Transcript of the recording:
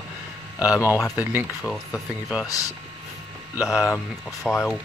I'll have the link for the Thingiverse file.